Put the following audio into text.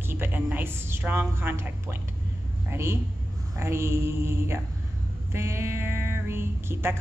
Keep it a nice, strong contact point. Ready? Ready, go. Very, keep that.